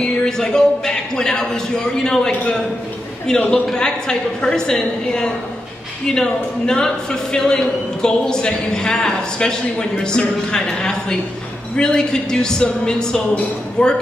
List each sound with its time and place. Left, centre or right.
0.0 s speech: centre
3.3 s a man's voice: centre